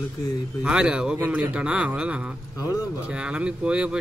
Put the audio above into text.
இப்போ பாரு, ஓப்பன் பண்ணி விட்டானா அவ்வளோதான். அவ்வளோதான். கிளம்பி போய்.